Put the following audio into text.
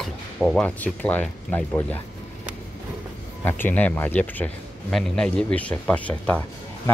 Ova cikla je najbolja. Znači, nema ljepše, meni najviše paše ta.